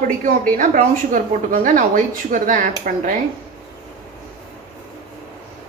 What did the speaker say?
பிடிக்கும் அப்படின்னா brown sugar போட்டுக்கோங்க. நான் ஒயிட் சுகர் தான் ஆட் பண்ணுறேன்.